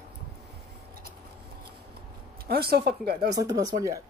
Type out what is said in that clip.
That was so fucking good. That was like the best one yet.